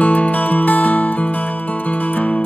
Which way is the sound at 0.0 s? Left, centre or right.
Left.